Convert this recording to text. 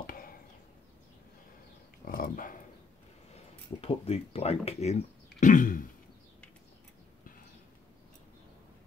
We'll put the blank in.